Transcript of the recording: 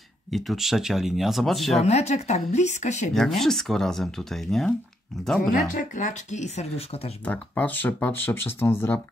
I tu trzecia linia. Zobaczcie, dzwoneczek tak blisko siebie, nie? jak Wszystko razem tutaj, nie? Dobra. Dzwoneczek, laczki i serduszko też było. Tak patrzę, patrzę przez tą zdrapkę.